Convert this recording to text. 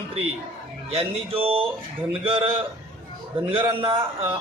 मंत्री यांनी जो धनगरांना.